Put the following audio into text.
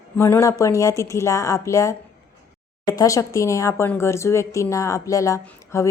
म्हणून आपण या तिथीला आपल्या यथाशक्तीने आपण गरजू व्यक्तींना आपल्याला हवे.